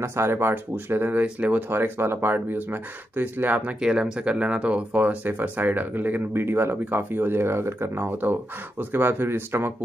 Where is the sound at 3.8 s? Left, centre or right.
Centre.